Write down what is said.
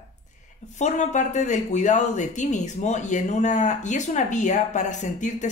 Forma parte del cuidado de ti mismo y es una vía para sentirte